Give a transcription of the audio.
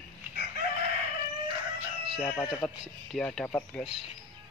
Siapa cepat dia dapat guys.